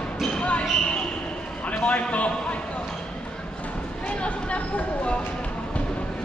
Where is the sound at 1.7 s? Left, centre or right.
Left.